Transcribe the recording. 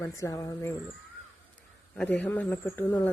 മനസ്സിലാവാവുന്നേ ഉള്ളൂ. അദ്ദേഹം മരണപ്പെട്ടു എന്നുള്ള.